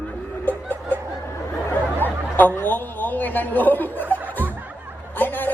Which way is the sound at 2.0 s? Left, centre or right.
Left.